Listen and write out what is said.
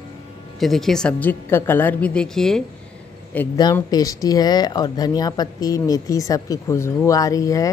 तो देखिए सब्जी का कलर भी देखिए एकदम टेस्टी है और धनिया पत्ती मेथी सब की खुशबू आ रही है।